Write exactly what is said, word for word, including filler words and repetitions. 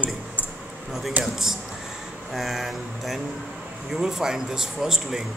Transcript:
Nothing else. And then you will find this first link.